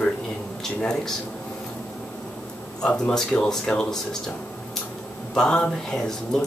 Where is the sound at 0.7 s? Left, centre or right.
Centre.